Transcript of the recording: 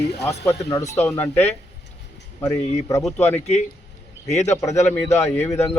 ఆసుపత్రి నడుస్తూ ఉందంటే మరి ఈ ప్రభుత్వానికి పేద ప్రజల మీద ఏ విధంగా.